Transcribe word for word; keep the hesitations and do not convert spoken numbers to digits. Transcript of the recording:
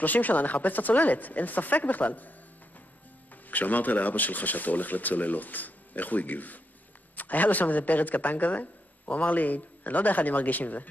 שלושים שנה נחפש את הצוללת, אין ספק בכלל. כשאמרת לאבא שלך שאתה הולך לצוללות, איך הוא הגיב? היה לו שם איזה פרץ קטן כזה, הוא אמר לי, אני לא יודע איך אני מרגיש עם זה.